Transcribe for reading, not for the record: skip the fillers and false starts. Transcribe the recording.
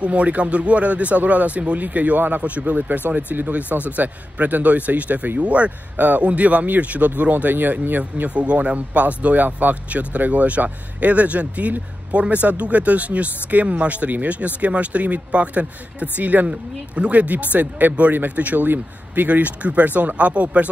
Humori, kam dërguar edhe disa dhurata simbolike Joana Koçibellit, personit i cili nuk ekziston sepse pretendoi se ishte fejuar. Unë ndjeva mirë që do të dhuronte një furgon e më pas doja në fakt që të tregohesha edhe gentil, por me sa duket është një skemë mashtrimi, është një skemë mashtrimi të paktën të cilën nuk e di pse e bëri me këtë qëllim pikërisht ky person apo person.